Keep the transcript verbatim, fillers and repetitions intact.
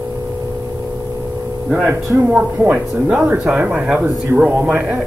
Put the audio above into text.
Then I have two more points. Another time I have a zero on my x.